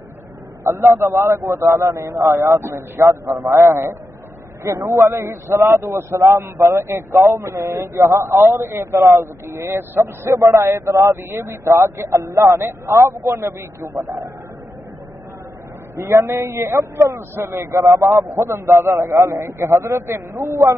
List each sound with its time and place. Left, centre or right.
0.7 s a man's voice: right
1.7 s a man's voice: right
4.6 s a man's voice: right
6.4 s a man's voice: right
8.4 s a man's voice: right
8.9 s a man's voice: right
10.3 s speech: right
11.2 s a man's voice: right
12.2 s speech: right
12.6 s a man's voice: right
16.0 s a man's voice: right
19.3 s a man's voice: right